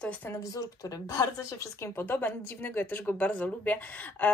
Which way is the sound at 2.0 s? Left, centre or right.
Left.